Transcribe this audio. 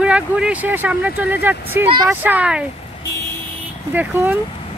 ঘোরাঘুরি শেষ, আমরা চলে যাচ্ছি বাসায়। দেখুন।